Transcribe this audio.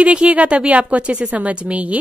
देखिएगा तभी आपको अच्छे से समझ में ये।